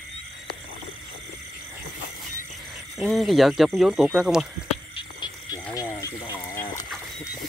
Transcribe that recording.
Cái vợt chụp vốn tuột ra không à. Lại.